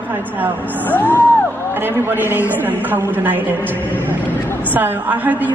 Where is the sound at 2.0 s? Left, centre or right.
Right.